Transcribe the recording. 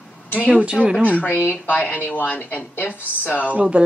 Do you feel betrayed by anyone? And if so, Oh, the